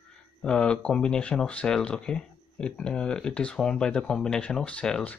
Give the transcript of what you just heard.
Combination of cells. Okay, it is formed by the combination of cells.